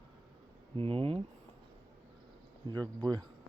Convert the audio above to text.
Ну, якби.